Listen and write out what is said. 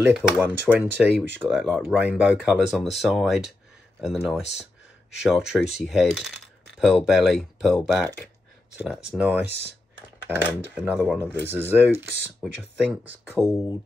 Lipper 120, which has got that like rainbow colours on the side and the nice chartreuse head, pearl belly, pearl back. So that's nice. And another one of the Zazooks, which I think's called